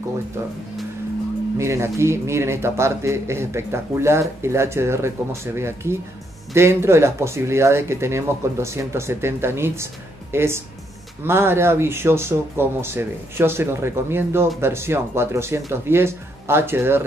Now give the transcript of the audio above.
Esto. Miren aquí, miren esta parte, es espectacular el HDR como se ve aquí. Dentro de las posibilidades que tenemos con 270 nits, es maravilloso como se ve. Yo se los recomiendo, versión 410 HDR.